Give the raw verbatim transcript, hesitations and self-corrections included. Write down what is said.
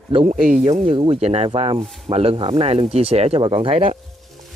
Đúng y giống như cái quy trình iFarm mà Luân hôm nay Luân chia sẻ cho bà con thấy đó.